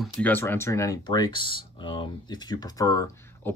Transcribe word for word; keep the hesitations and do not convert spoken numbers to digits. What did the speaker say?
If you guys were entering any breaks, um, if you prefer